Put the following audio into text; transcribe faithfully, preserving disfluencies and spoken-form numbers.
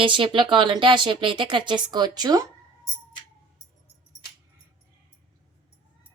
ఏ షేప్లో కావాలంటే ఆ షేప్లో అయితే కట్ చేసుకోవచ్చు.